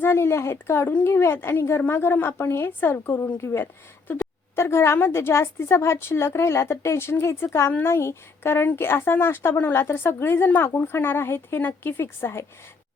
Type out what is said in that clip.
झालेले आहेत, काढून घेऊयात आणि गरमागरम आपण हे सर्व करून घेऊयात. तर घरामध्ये जास्तीचा भात शिल्लक राहिला तर टेन्शन घ्यायचं काम नाही, कारण की असा नाश्ता बनवला तर सगळेजण मागून खाणार आहेत, हे नक्की फिक्स आहे.